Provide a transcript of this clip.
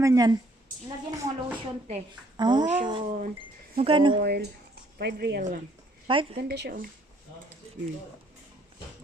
Naman yan? Lagyan ng mga lotion, te. Ah. Lotion, Magkano? Oil. 5 riyal lang. 5? Ganda siya, oh.